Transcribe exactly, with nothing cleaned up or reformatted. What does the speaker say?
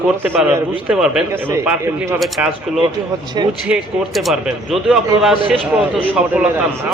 করতে পারবেন, বুঝতে পারবেন এবং পারফেক্টলি ভাবে কাজগুলো বুঝে করতে পারবেন। যদিও আপনারা শেষ পর্যন্ত সফলতা না।